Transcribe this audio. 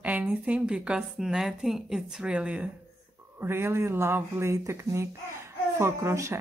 Anything, because netting it's really, really lovely technique for crochet.